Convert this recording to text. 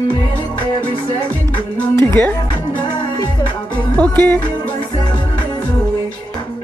ठीक है, ओके।